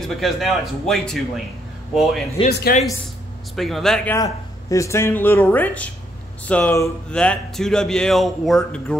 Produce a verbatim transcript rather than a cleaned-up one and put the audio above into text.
Because now it's way too lean. Well, in his case, speaking of that guy, his tune a little rich, so that two W L worked great.